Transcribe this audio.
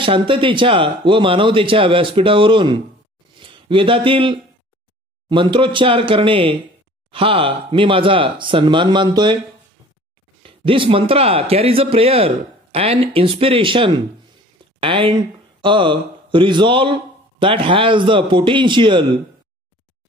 शांततेच्या व मानवतेच्या व्यासपीठावरून वेदातील मंत्रोच्चार करणे हा मी माझा सन्मान मानतोय. This mantra carries a prayer, an inspiration and a resolve that has the potential.